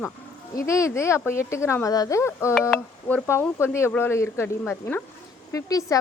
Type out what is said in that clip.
இதே இது அப்போ 8 கிராம், அதாவது ஒரு பவுனுக்கு வந்து எவ்வளோ இருக்குது அப்படின்னு பார்த்தீங்கன்னா 57.